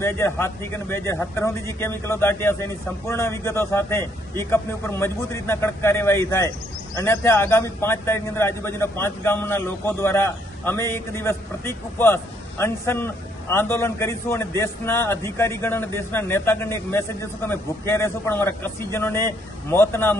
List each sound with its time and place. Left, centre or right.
0.0 s a man's voice: centre